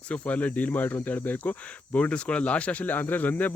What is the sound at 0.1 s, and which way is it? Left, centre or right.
Speech, left.